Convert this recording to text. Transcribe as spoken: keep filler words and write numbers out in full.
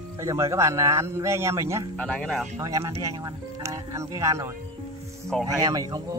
Bây giờ mời các bạn ăn với anh em mình nhé. Anh ăn cái nào? Thôi em ăn đi, anh em ăn. Ăn, ăn cái gan rồi. Còn anh em mình không có.